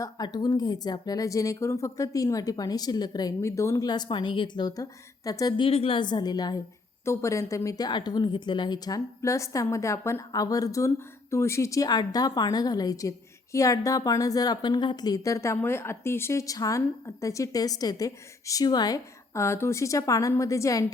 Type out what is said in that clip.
आटवून घ्यायचं आहे आपल्याला, जेणेकरून फक्त 3 वाटी पाणी शिल्लक राहील. मी 2 ग्लास पाणी घेतलं होतं, त्याचं 1.5 ग्लास झालेलं आहे, तोपर्यंत मी ते आटवून घेतलेलं आहे छान. प्लस त्यामध्ये आपण आवर्जून तुळशीची 8-10 पानं घालायची आहेत. ही 8-10 पानं जर आपण घातली तर त्यामुळे अतिशय छान त्याची टेस्ट येते. शिवाय तुळशीच्या पानांमध्ये जे अँटी